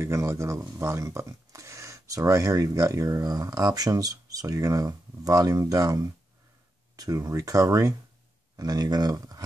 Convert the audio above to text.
You're going to look at the volume button. So right here you've got your options. So you're going to volume down to recovery, and then you're going to